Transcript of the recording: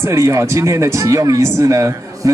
这里哈，今天的启用仪式呢，能。